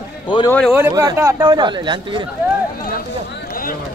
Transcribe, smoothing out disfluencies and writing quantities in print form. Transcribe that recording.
ಹೋಲಿ ಹೋಲಿ ಹೋಲಿ ಅಟ್ಟ ಅಟ್ಟ ಹೋಲಿ.